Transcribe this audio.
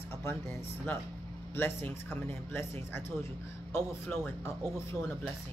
Abundance, luck, blessings coming in, blessings. I told you, overflowing, overflowing of blessings.